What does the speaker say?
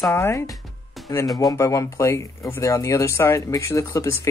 Side, and then a 1x1 plate over there on the other side. Make sure the clip is